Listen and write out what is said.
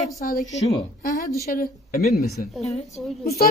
Sağdaki. Şu mu? Hı hı, dışarı. Emin misin? Evet. Mustafa.